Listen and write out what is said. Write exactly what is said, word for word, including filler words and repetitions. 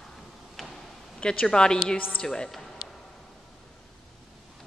Get your body used to it.